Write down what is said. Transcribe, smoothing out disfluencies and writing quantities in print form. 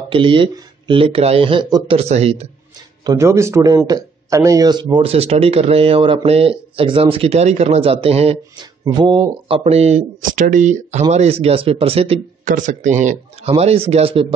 आपके लिए लेकर आए हैं उत्तर सहित। तो जो भी student NIOS board से स्टडी कर रहे हैं और अपने एग्ज़ाम्स की तैयारी करना चाहते हैं, वो अपनी स्टडी हमारे इस गैस पेपर से कर सकते हैं। हमारे इस गैस पेपर।